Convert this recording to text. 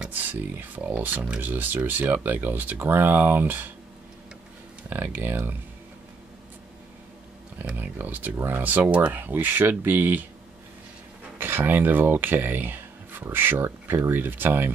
Let's see, follow some resistors. Yep, that goes to ground. Again, and it goes to ground. So we should be kind of okay for a short period of time.